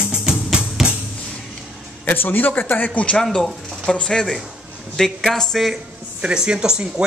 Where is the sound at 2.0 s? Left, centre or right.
Left.